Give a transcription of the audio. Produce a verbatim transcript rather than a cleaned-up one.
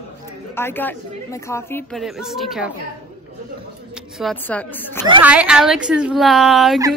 I got my coffee, but it was decaf. So that sucks. Hi, Alex's vlog.